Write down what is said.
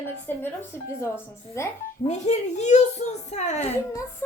İstemiyorum, sürpriz olsun size. Nehir, yiyorsun sen. Nasıl?